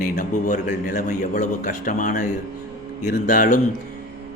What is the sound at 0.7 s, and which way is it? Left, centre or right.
A man's voice, left.